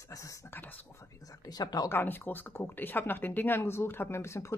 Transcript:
Es ist eine Katastrophe, wie gesagt. Ich habe da auch gar nicht groß geguckt. Ich habe nach den Dingern gesucht, habe mir ein bisschen